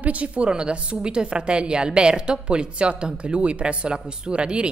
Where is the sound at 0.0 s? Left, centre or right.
Right.